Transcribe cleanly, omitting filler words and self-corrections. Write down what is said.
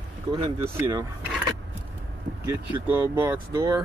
Go ahead and just, you know, get your Glovebox door.